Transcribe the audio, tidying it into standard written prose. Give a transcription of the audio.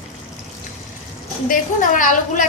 দেখুন আমার আলুগুলো।